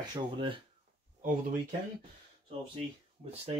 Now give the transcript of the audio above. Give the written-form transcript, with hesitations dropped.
Over the weekend. So obviously with